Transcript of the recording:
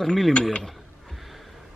Millimeter.